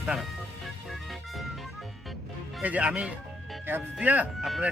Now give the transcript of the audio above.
দাঁড়ান, এই যে আমি অ্যাপস দিয়া আপনার।